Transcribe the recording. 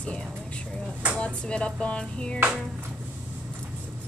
Yeah, make sure I got lots of it up on here.